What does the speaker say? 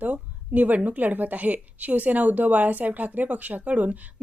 निवडणूक लढवत आहे. शिवसेना उद्धव बाळासाहेब ठाकरे पक्षाकडून.